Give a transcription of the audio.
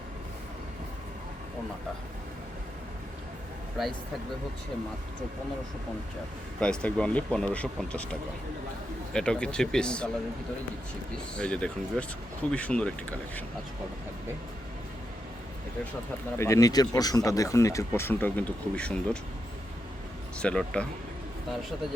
ওড়নাটা। প্রাইস থাকবে হচ্ছে মাত্র 1550। প্রাইস থাকবে অনলি 1550 টাকা। এটাও কি থ্রি পিস? কালারের ভিতরে দিচ্ছি পিস। এই যে দেখুন ভিউয়ার্স, খুবই সুন্দর একটি কালেকশন। কাজ করা থাকবে। এটার সাথে আপনারা এই যে নিচের পোর্শনটা দেখুন, নিচের পোর্শনটাও কিন্তু খুবই সুন্দর, সেলোয়ারটা। তার সাথে।